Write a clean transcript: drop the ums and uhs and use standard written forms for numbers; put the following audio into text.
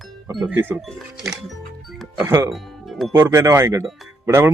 Okay, 30 റുപ്യ. 30 റുപ്യ തന്നെ വാങ്ങിക്കട്ടോ. ഇവിടെ നമ്മൾ.